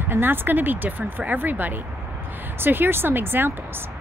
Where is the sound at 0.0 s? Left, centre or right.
Right.